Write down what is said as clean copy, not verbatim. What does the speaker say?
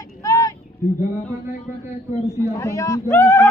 38 naik pendek persiapan 3.